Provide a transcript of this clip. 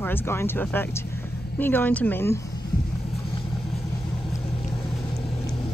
Is going to affect me going to Maine.